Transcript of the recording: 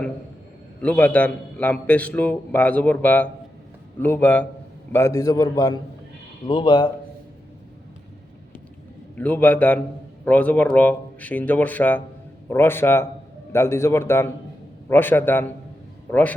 লুবাদান, লাম পেশ লু, বা জবর বা, লুবা, বা দুই জবর বান, লুবা, লুবাদান, র জবর র, শিন জবর শা, রসা, দাল দুই জবর দান, রসাদান, রসা।